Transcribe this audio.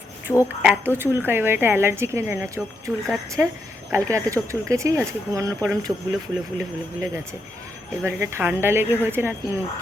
চোখ এত চুলকায়, এবার এটা অ্যালার্জি কিনে যায় না, চোখ চুলকাচ্ছে। কালকে রাতে চোখ চুলকেছি, আজকে ঘুমানোর পর চোখগুলো ফুলে ফুলে ফুলে ফুলে গেছে। এবার এটা ঠান্ডা লেগে হয়েছে না।